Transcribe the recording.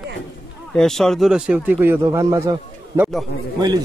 ए सर्दु र सेउतीको यो दोभानमा छ। मैले।